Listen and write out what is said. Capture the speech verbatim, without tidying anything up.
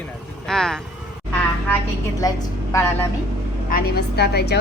हा हा हा केक घेतलाय बाळाला मी आणि मस्त आता याच्यावर.